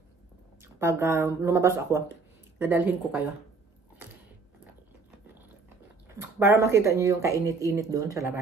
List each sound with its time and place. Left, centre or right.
0.6 s speech: centre
6.2 s speech: centre